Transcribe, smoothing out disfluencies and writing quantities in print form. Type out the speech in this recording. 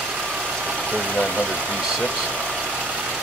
3900 V6.